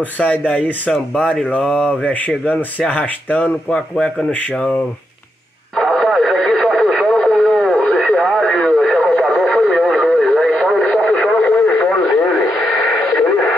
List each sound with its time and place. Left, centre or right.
0.5 s speech: left
1.2 s speech: centre
1.5 s mantra: centre
1.9 s speech: left
5.8 s radio: centre
12.6 s radio: centre